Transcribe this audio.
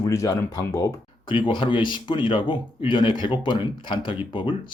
물리지 않은 방법, 그리고 하루에 10분 일하고 1년에 100억 버는 단타 기법을.